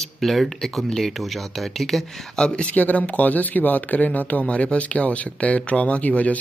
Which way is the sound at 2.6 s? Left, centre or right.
Left.